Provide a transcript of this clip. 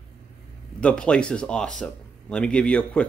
The place is awesome. Let me give you a quick